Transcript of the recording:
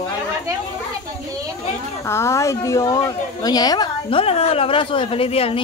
Ay, Dios. Doña Eva, no le ha dado el abrazo de feliz día al niño.